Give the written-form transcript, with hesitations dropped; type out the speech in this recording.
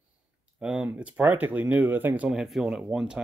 It's practically new. I think it's only had fuel in it one time.